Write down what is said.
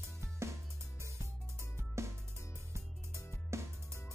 (no speech)